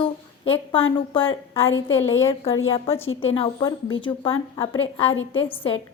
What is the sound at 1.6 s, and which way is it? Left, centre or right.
Speech, left.